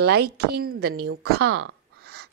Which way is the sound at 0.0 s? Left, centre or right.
Right.